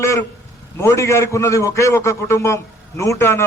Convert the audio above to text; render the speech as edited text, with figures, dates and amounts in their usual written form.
లేరు. మోడీ గారికి ఉన్నది ఒకే ఒక కుటుంబం, 140.